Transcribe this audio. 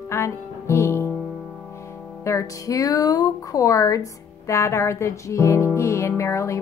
On E. There are two chords that are the G and E in Merrily